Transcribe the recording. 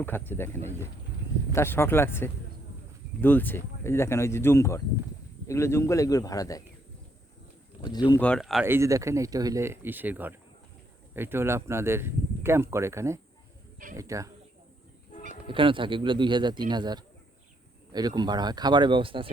খাচ্ছে দেখেন, এই যে তার শখ লাগছে, দুলছে। এই যে দেখেন ওই যে জুম ঘর, এগুলো জুম ঘর, এগুলো ভাড়া দেয় ওই জুম ঘর। আর এই যে দেখেন এইটা হইলে ইসের ঘর, এইটা হলো আপনাদের ক্যাম্প করে এখানে, এটা এখানেও থাকে। এগুলো 2000 3000 এরকম ভাড়া হয়। খাবারের ব্যবস্থা আছে।